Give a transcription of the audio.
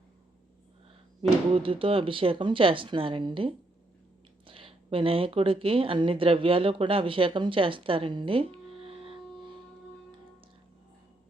విభూతితో అభిషేకం చేస్తున్నారండి. వినాయకుడికి అన్ని ద్రవ్యాలు కూడా అభిషేకం చేస్తారండి.